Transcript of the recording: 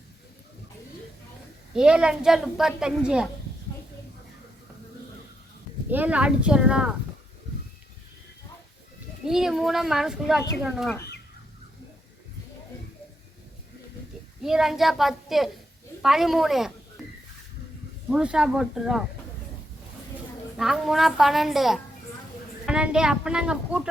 7 5 35. 7 அடிச்சிடணும். மீதி 3 மனசுக்குள்ளே வச்சுக்கணும். 2 5 10, 13 முழுசாக போட்டுறோம். 4 3 12, 12. அப்போ நாங்கள் கூட்டம்.